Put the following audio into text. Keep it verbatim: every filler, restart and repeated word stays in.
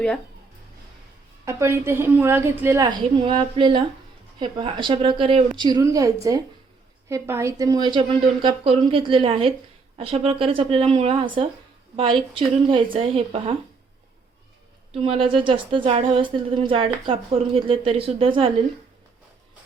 आपण इथे हे मुळा घेतलेला आहे. मुळा आपल्याला हे पहा अशा प्रकारे चिरून घ्यायचं आहे. हे पहा, इथे मुळ्याचे आपण दोन काप करून घेतलेले आहेत. अशा प्रकारेच आपल्याला मुळा असं बारीक चिरून घ्यायचा आहे. हे पहा, तुम्हाला जर जास्त जाड हवं असेल तर तुम्ही जाड काप करून घेतले तरीसुद्धा चालेल.